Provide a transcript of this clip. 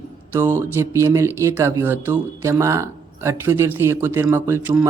તો જે પીએમએલ 1 આવ્યું હતું તેમાં 78થી 71માં કુલ 44.